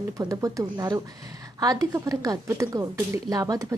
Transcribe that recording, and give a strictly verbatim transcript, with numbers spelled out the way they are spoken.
పొందబోతూ ఉన్నారు. ఆర్థిక పరంగా అద్భుతంగా ఉంటుంది. లాభాధిపతి.